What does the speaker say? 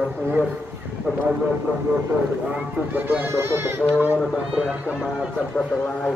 ទៀតសូមឲ្យលោកប្រុសលោកស្រីទាំងអស់ជួបប្រទះនូវពុទ្ធពររបស់ព្រះសម្មាសម្ពុទ្ធទាំងឡាយ។